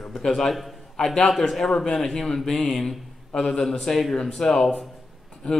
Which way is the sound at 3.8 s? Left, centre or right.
Centre.